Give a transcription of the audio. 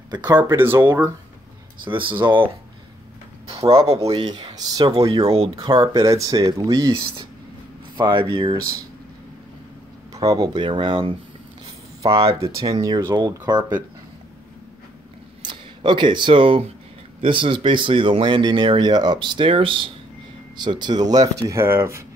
The carpet is older, so this is all probably several year old carpet. I'd say at least 5 years, probably around 5 to 10 years old carpet. Okay, so this is basically the landing area upstairs. So to the left you have